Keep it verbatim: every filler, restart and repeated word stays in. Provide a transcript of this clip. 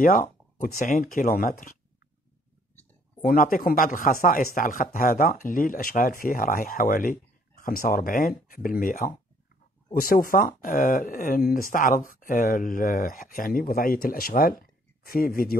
مئة وتسعين كيلومتر. ونعطيكم بعض الخصائص تاع الخط هذا اللي الأشغال فيه راهي حوالي خمسة وأربعين بالمئة، وسوف نستعرض يعني وضعية الأشغال في فيديو.